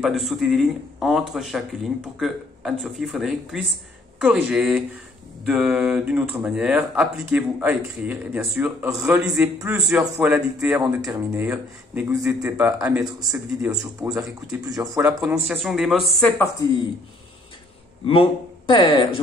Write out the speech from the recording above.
Pas de sauter des lignes entre chaque ligne pour que Anne-Sophie et Frédéric puissent corriger d'une autre manière. Appliquez-vous à écrire et bien sûr, relisez plusieurs fois la dictée avant de terminer. N'hésitez pas à mettre cette vidéo sur pause, à réécouter plusieurs fois la prononciation des mots. C'est parti! Mon père. Je